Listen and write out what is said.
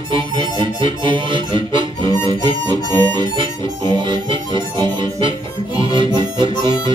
(no speech)